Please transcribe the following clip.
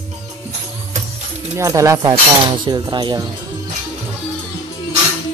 Ini adalah bata hasil trial.